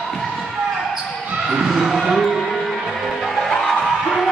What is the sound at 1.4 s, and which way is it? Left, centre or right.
Basketball bounce, centre.